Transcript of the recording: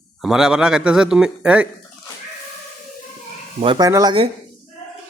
আমার আবার রাখাইতেছে তুমি, এই ভয় পায় না লাগে।